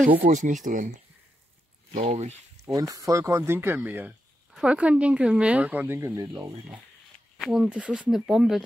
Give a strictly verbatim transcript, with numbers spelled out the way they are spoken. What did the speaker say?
Schoko ist nicht drin, glaube ich. Und Vollkorn-Dinkelmehl. Vollkorn-Dinkelmehl. Vollkorn-Dinkelmehl, glaube ich noch. Und das ist eine Bombe.